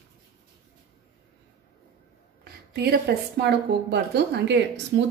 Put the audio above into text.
ತೀರ ಪ್ರೆಸ್ ಮಾಡೋಕ್ಕೆ ಹೋಗಬಾರ್ದು, ಹಾಗೆ ಸ್ಮೂತ್.